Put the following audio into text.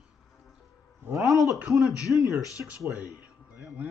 Ronald Acuna Jr., six-way. Atlanta.